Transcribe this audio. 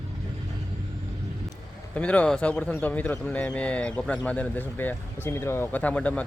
તો મિત્રો, સૌપ્રથમ તો મિત્રો તમને મેં ગોપનાથ મહાદેવના દર્શન કર્યા. પછી મિત્રો, કથા મંડપમાં.